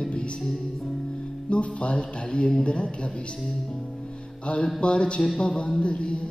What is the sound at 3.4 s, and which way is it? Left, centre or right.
Music, centre.